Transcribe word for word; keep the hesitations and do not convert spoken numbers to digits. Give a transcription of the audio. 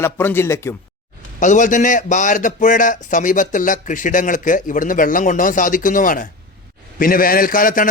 മലപ്പുറം ജില്ലയ്ക്കും. അതുപോലെ തന്നെ ഭാരതപ്പുഴയുടെ സമീപത്തുള്ള കൃഷിയിടങ്ങൾക്ക് ഇവിടുന്ന് വെള്ളം കൊണ്ടുപോകാൻ സാധിക്കുന്നതുമാണ്. പിന്നെ വേനൽക്കാലത്താണ്.